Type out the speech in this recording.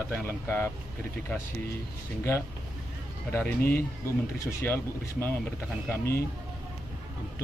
Data yang lengkap, verifikasi, sehingga pada hari ini Bu Menteri Sosial, Bu Risma memerintahkan kami untuk